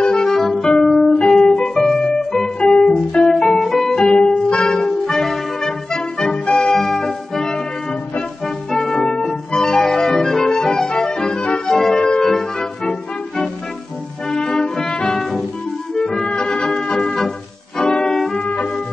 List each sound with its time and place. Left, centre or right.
0.0 s music: centre
4.0 s clarinet: centre
8.7 s music: centre
14.3 s brass instrument: centre
15.9 s music: centre
18.4 s music: centre